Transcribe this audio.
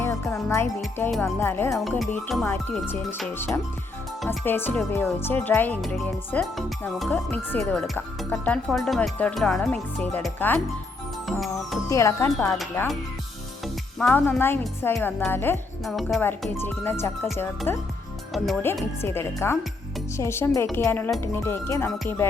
ഒക്കെ നന്നായി ബീറ്റായി വന്നാൽ നമുക്ക് ബീറ്റർ മാറ്റി വെച്ചതിന് ശേഷം ആ സ്പേസിൽ ഉപയോഗിച്ച് ഡ്രൈ ഇൻഗ്രീഡിയൻസ് നമുക്ക് മിക്സ് ചെയ്ത് കൊടുക്കാം. Cut and fold മെത്തേഡിലാണ് mix ചെയ്തെടുക്കാൻ, കുത്തി ഇളക്കാൻ പാടില്ല. മാവ് നന്നായി മിക്സായി വന്നാൽ നമുക്ക് വരട്ടി വെച്ചിരിക്കുന്ന ചക്ക ചേർത്ത് ഒന്നുകൂടി മിക്സ് ചെയ്തെടുക്കാം. ശേഷം ബേക്ക് ചെയ്യാനുള്ള ടിന്നിലേക്ക് നമുക്ക് ഈ